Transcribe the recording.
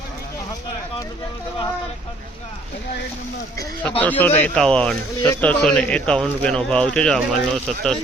1751, 1751 રૂપિયાનો ભાવ છે જો આ માલનો 1700.